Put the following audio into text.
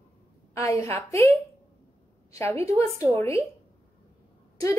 Are you happy? Shall we do a story? Today